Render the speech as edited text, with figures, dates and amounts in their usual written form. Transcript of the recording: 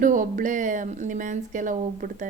ಒಬ್ಬಳೇ ನಿಮ್ಯಾನ್ಸ್ಗೆಲ್ಲ ಹೋಗ್ಬಿಡ್ತಾ.